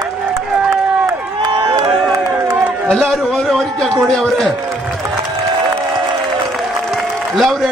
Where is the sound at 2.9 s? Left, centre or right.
Centre.